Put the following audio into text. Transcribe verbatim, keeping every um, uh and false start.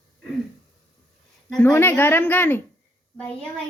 నూనె గరం కానీ. భయం.